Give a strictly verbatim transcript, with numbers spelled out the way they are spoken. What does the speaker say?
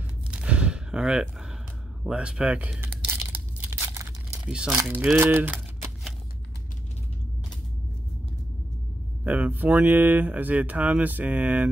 All right, last pack. Be something good. Evan Fournier, Isaiah Thomas, and